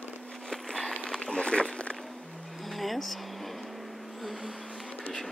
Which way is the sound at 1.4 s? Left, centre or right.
Left.